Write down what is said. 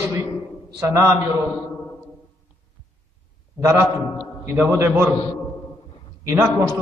Došli sa namjerom da ratuju i da vode borbu. I nakon što